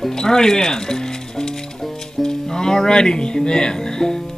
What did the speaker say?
Alrighty then. Alrighty then.